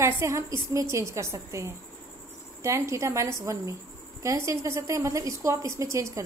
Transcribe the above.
कैसे हम इसमें चेंज कर सकते हैं, tan theta minus 1 में कैसे चेंज कर सकते हैं, मतलब इसको आप इसमें चेंज कर।